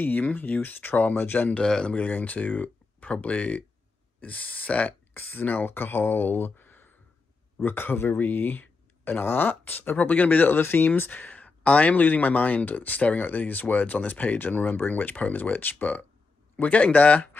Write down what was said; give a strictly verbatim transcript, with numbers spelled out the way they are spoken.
Theme, youth, trauma, gender, and then we're gonna go into probably sex and alcohol, recovery, and art are probably gonna be the other themes. I am losing my mind staring at these words on this page and remembering which poem is which, but we're getting there.